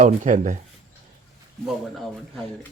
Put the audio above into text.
Ôn khen dê. Bơ bân ao bân hay.